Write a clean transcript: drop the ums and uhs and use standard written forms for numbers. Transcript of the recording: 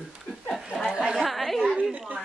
Hi.